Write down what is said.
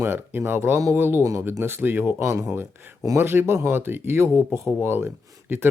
І на Авраамове лоно віднесли його ангели. Умер же й багатий, і його поховали. І